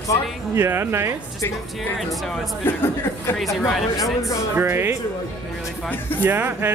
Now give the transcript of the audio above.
City. Yeah, nice. Just moved here, and so it's been a crazy ride ever since. Great. Been really fun. Yeah, and